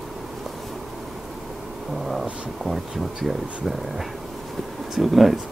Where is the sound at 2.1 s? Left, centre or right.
Centre.